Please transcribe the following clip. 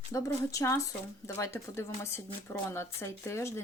Доброго часу! Давайте подивимося Дніпро на цей тиждень.